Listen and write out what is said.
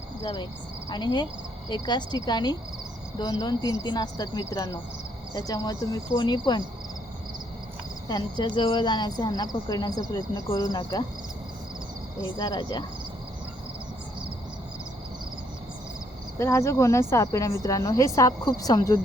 जा बाई. आणि हे एकाच ठिकाणी दोन दोन तीन तीन असतात मित्रांनो, त्याच्यामुळे तुम्ही कोणी पण त्यांच्या जवळ जाण्याचा, ह्यांना पकडण्याचा प्रयत्न करू नका. हे जा राजा. तर हा जो घोणस साप आहे ना मित्रांनो, हे साप खूप समजूत.